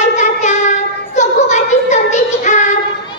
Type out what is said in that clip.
त्याग, चोखोबाची समतेची आग.